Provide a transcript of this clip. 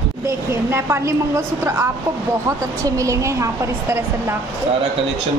देखिए नेपाली मंगलसूत्र आपको बहुत अच्छे मिलेंगे यहाँ पर इस तरह से लाख। सारा कलेक्शन।